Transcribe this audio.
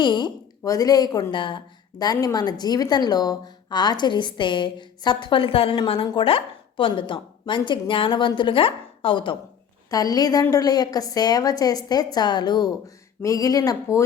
వదిలేయకుండా దాన్ని మన జీవితంలో ఆచరిస్తే సత్ఫలితాలను మనం కూడా పొందుతాం, మంచి జ్ఞానవంతులుగా అవుతాం. తల్లిదండ్రుల యొక్క సేవ చేస్తే చాలు, మిగిలిన.